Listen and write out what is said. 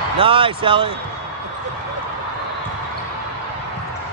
Nice, Ellie.